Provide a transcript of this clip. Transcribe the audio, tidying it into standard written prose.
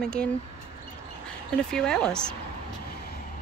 Again in a few hours.